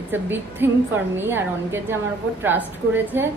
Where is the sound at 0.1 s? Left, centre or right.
Centre.